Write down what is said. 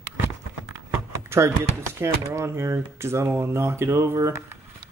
Try to get this camera on here because I don't want to knock it over.